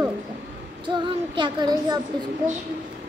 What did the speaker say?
तो हम क्या करेंगे, अब इसको।